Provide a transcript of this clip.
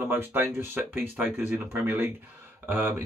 The most dangerous set-piece takers in the Premier League. In